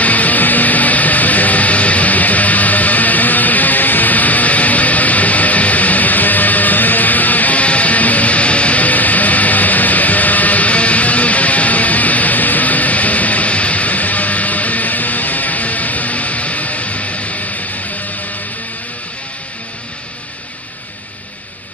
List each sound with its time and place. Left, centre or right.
0.0 s music: left